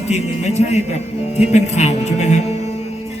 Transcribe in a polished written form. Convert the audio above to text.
จริงไม่ใช่แบบที่เป็นข่าวใช่ไหมครับ